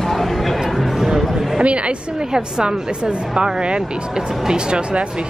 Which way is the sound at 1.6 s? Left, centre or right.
Right.